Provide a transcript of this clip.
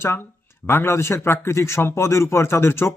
চান, বাংলাদেশের প্রাকৃতিক সম্পদের উপর তাদের চোখ।